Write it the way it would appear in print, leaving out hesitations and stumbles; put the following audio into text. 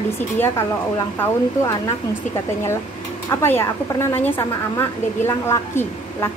Tradisi dia kalau ulang tahun tuh anak mesti katanya apa ya, aku pernah nanya sama ama, dia bilang lucky.